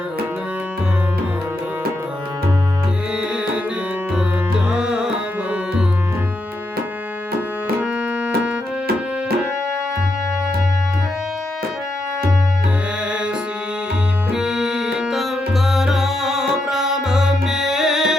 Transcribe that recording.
کمل پربھ تے نت دھیاوو۔ ایسی پریت کرو پربھ۔